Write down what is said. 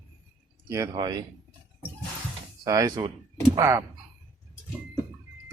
เกียร์ถอย ซ้ายสุดป้าบ